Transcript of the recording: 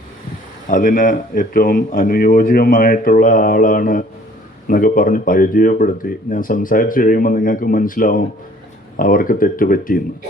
അതിന് ഏറ്റവും അനുയോജ്യമായിട്ടുള്ള ആളാണ് എന്നൊക്കെ പറഞ്ഞ് പരിചയപ്പെടുത്തി. ഞാൻ സംസാരിച്ച് കഴിയുമ്പോൾ നിങ്ങൾക്ക് മനസ്സിലാവും അവർക്ക് തെറ്റുപറ്റിയെന്ന്.